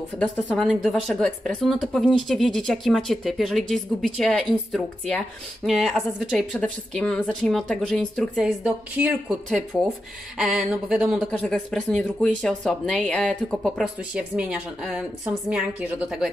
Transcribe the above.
Dostosowanych do Waszego ekspresu, no to powinniście wiedzieć, jaki macie typ. Jeżeli gdzieś zgubicie instrukcję, a zazwyczaj przede wszystkim zacznijmy od tego, że instrukcja jest do kilku typów, no bo wiadomo, do każdego ekspresu nie drukuje się osobnej, tylko po prostu się zmienia, że są wzmianki, że do tego